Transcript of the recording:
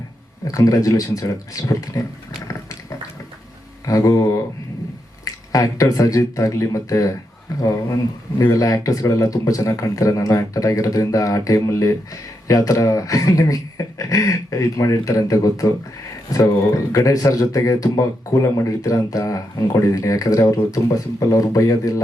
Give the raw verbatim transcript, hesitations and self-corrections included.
Congratulations ಹೇಳಕ್ಕೆ ಇಷ್ಟಪಡ್ತೀನಿ. ಹಾಗೂ ಆ್ಯಕ್ಟರ್ಸ್ ಅಜಿತ್ ಆಗಲಿ ಮತ್ತು ನೀವೆಲ್ಲ ಆ್ಯಕ್ಟರ್ಸ್ಗಳೆಲ್ಲ ತುಂಬ ಚೆನ್ನಾಗಿ ಕಾಣ್ತಾರೆ. ನಾನು ಆ್ಯಕ್ಟರ್ ಆಗಿರೋದ್ರಿಂದ ಆ ಟೈಮಲ್ಲಿ ಯಾವ ಥರ ನಿಮಗೆ ಇದು ಮಾಡಿರ್ತಾರೆ ಅಂತ ಗೊತ್ತು. ಸೊ ಗಣೇಶ್ ಸರ್ ಜೊತೆಗೆ ತುಂಬ ಕೂಲಾಗಿ ಮಾಡಿರ್ತೀರ ಅಂತ ಅಂದ್ಕೊಂಡಿದ್ದೀನಿ. ಯಾಕಂದರೆ ಅವರು ತುಂಬ ಸಿಂಪಲ್, ಅವರು ಬೈಯೋದಿಲ್ಲ.